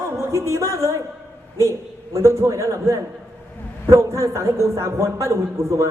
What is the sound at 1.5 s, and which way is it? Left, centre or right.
A man's voice, right.